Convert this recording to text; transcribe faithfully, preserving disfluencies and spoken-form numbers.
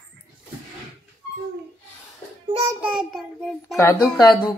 कादू कादू।